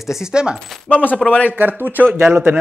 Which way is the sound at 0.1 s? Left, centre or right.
Centre.